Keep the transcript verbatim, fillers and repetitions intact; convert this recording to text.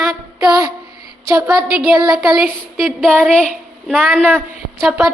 ಅಕ್ಕ ಚಪಾತಿಗೆಲ್ಲ ಕಲಿಸ್ತಿದ್ದಾರೆ. ನಾನು ಚಪಾತಿ.